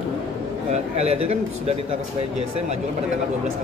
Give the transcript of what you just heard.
Eliezer kan sudah ditetapkan sebagai JC, majukan pada tanggal 12.